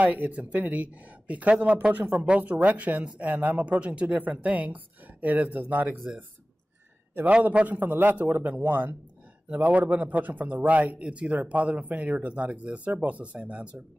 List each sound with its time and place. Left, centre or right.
0.0 s speech: right
7.2 s a man's voice: right